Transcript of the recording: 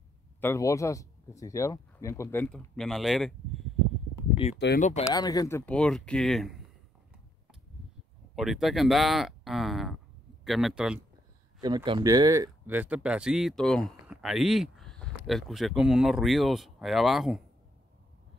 Tres bolsas que se hicieron, bien contento, bien alegre. Y estoy yendo para allá, mi gente, porque ahorita que andaba, que me cambié de este pedacito ahí, escuché como unos ruidos allá abajo.